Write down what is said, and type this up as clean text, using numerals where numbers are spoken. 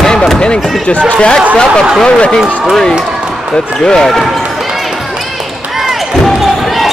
Game, but Pennington just jacks up a pro-range three. That's good.